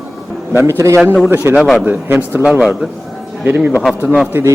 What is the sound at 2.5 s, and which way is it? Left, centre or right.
A man's voice, centre.